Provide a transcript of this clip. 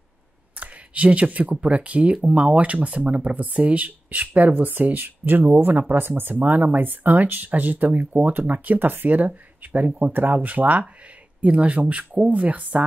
Gente, eu fico por aqui. Uma ótima semana para vocês. Espero vocês de novo na próxima semana, mas antes a gente tem um encontro na quinta-feira. Espero encontrá-los lá e nós vamos conversar.